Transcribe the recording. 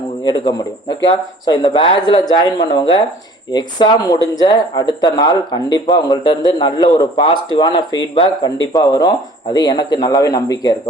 எடுக்க முடியும். Okay, so இந்த பேட்சில் ஜாயின் பண்ணுவங்க எக்ஸாம் முடிஞ்ச அடுத்த நாள் கண்டிப்பாக உங்கள்கிட்ட இருந்து நல்ல ஒரு பாசிட்டிவான ஃபீட்பேக் கண்டிப்பாக வரும். அது எனக்கு நல்லாவே நம்பிக்கை இருக்குது.